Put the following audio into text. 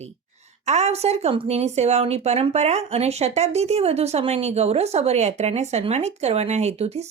આ અવસર કંપનીની સેવાઓની પરંપરા અને શતાબ્દીથી વધુ સમયની ગૌરવસભર યાત્રાને સન્માનિત કરવાના હેતુથી.